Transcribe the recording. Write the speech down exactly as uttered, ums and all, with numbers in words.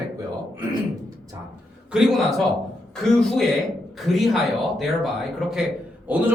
했고요. 자, 그리고 나서 그 후에 그리하여 thereby 그렇게 어느.